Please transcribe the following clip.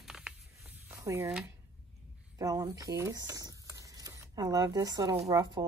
Clear vellum piece. I love this little ruffle.